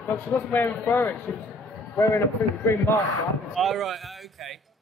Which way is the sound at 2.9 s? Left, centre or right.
Left.